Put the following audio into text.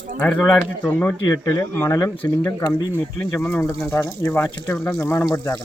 1998 മണലും സിമെൻറ്റും കമ്പിയും മെറ്റിലും ചുമന്നുകൊണ്ടുവന്നിട്ടാണ് ഈ വാച്ച് ടവറിന്റെ നിർമ്മാണം പൂർത്തിയാക്കുന്നത്.